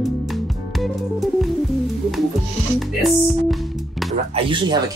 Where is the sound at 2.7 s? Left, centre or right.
Centre.